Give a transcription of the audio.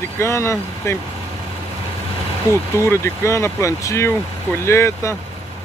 De cana, tem cultura de cana, plantio, colheita.